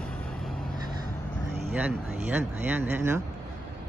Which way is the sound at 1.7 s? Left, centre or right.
Centre.